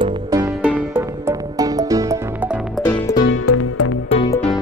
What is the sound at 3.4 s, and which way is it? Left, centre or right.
Music, left.